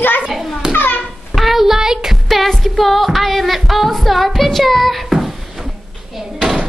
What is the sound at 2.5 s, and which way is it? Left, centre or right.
Music, centre.